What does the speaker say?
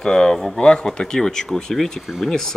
В углах вот такие вот чекухи, видите, как бы не